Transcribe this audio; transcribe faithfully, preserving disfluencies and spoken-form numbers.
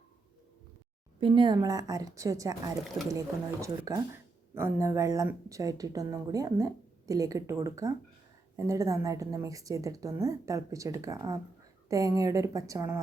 പിന്നെ നമ്മൾ അരച്ച് വെച്ച അരപ്പ് ഇതിലേക്കൊന്ന് ഒഴിച്ചു കൊടുക്കുക. ഒന്ന് വെള്ളം ചുഴറ്റിയിട്ടൊന്നും കൂടി ഒന്ന് ഇതിലേക്ക് ഇട്ട് കൊടുക്കുക. എന്നിട്ട് നന്നായിട്ടൊന്ന് മിക്സ് ചെയ്തെടുത്തൊന്ന് തിളപ്പിച്ചെടുക്കുക. ആ തേങ്ങയുടെ ഒരു പച്ചമണം.